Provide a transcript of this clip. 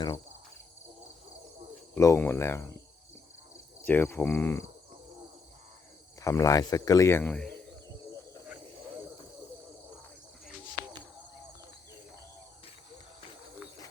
รก โล่งหมดแล้วครับ เจอผมทำลายสะเกลี้ยงเลย